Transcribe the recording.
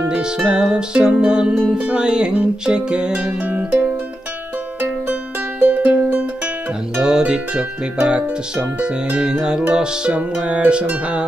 The smell of someone frying chicken. And Lord, it took me back to something I'd lost somewhere, somehow.